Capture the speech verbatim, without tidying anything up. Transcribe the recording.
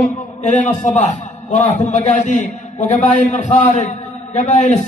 إلى الصباح، وراكم مقاديم وقبائل من خارج، قبائل.